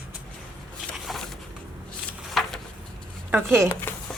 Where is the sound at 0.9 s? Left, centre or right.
Centre.